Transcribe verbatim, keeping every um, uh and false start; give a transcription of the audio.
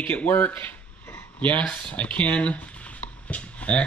It work? Yes, I can.